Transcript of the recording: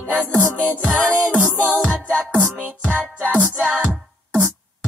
Es lo que tiene mi son. Cha cha con mi cha cha cha.